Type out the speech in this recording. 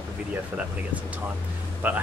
A video for that when I get some time. But I